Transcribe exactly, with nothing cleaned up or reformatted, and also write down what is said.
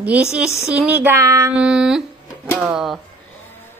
This is sinigang. Oh.